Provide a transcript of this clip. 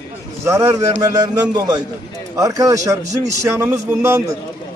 Zarar vermelerinden dolayıdır. Arkadaşlar, bizim isyanımız bundandır.